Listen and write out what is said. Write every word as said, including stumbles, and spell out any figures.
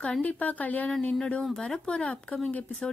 கண்டிப்பா கல்யாணம் நின்னுடும். வரப்போற அப்கமிங் எபிசோட்.